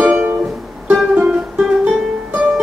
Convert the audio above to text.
(no speech)